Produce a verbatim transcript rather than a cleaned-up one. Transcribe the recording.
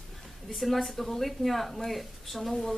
вісімнадцятого липня ми вшановували.